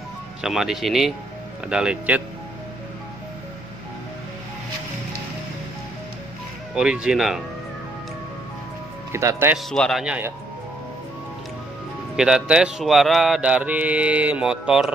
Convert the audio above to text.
Sama di sini ada lecet original. Kita tes suaranya ya. Kita tes suara dari motor.